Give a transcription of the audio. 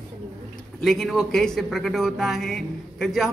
लेकिन वो कैसे प्रकट होता है? कि जब